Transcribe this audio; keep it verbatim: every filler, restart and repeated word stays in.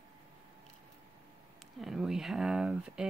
And we have a